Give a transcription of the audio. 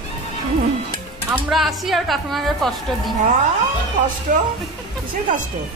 আমরা আসি আর কাকিমাকে কষ্ট দিই। হ্যাঁ, কষ্ট কিসের কষ্ট?